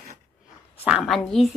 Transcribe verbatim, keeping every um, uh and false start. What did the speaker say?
สามอันยี่สิบ